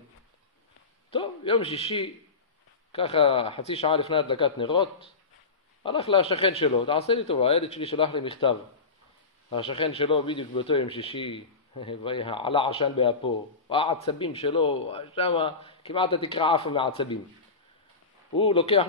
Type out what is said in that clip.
טוב, יום שישי, ככה חצי שעה לפני הדלקת נרות, הלך לשכן שלו, תעשה לי טובה, הילד שלי שלח לי מכתב. השכן שלו בדיוק באותו יום שישי, עלה עשן באפו, העצבים שלו, שמה כמעט התקרה עפה מעצבים. הוא לוקח